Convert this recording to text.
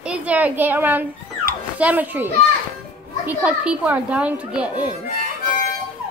Is there a gate around cemeteries? Because people are dying to get in.